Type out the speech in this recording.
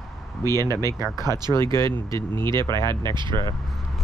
We ended up making our cuts really good and didn't need it, but I had an extra.